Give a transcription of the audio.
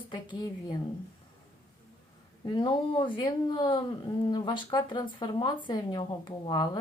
Такий він. Ну, він важка трансформація в нього була, але